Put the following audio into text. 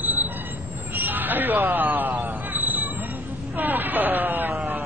أيوه.